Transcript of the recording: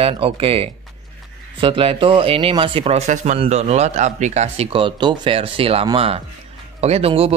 Dan oke. Setelah itu ini masih proses mendownload aplikasi GoTube versi lama. Oke, tunggu.